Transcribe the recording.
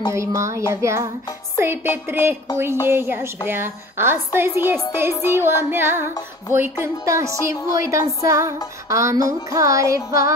Ani mai avea, să-i petrec cu ei aș vrea. Astăzi este ziua mea, voi cânta și voi dansa, anul care va.